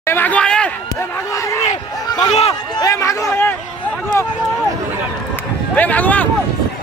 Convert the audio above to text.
मागवा, ए मागवा, मागवा, ए मागवा, ए मागवा, ए मागवा.